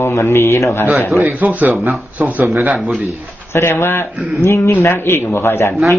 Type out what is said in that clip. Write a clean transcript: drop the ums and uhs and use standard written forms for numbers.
ມັນມີເນາະພະອາຈານ. ໂດຍ ຕົວເອງສົ່ງເສີມເນາະ ສົ່ງເສີມໃນດ້ານບໍ່ດີ. ສະແດງວ່າຍິ່ງໜັກອີກບໍ່ພະອາຈານ? ໜັ